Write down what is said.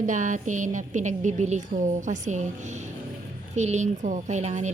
Dati na pinagbibili ko kasi feeling ko kailangan nila.